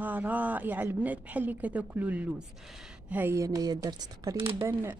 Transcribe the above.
رائعة البنات، بحال اللي كتاكلوا اللوز. هاي انايا درت تقريبا.